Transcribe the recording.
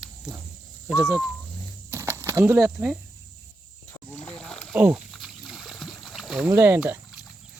ఇటు సార్ అందులో ఎత్తమే. ఓ బొమ్మిడే అంట.